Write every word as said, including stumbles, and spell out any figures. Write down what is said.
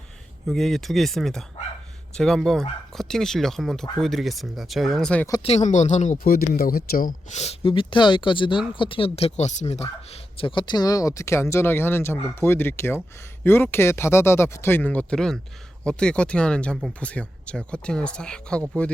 여기 애기 두 개 있습니다. 제가 한번 커팅 실력 한번 더 보여드리겠습니다. 제가 영상에 커팅 한번 하는 거 보여드린다고 했죠. 요 밑에 아이까지는 커팅해도 될 것 같습니다. 제가 커팅을 어떻게 안전하게 하는지 한번 보여드릴게요. 요렇게 다다다다 붙어 있는 것들은 어떻게 커팅하는지 한번 보세요. 제가 커팅을 싹 하고 보여드릴게요.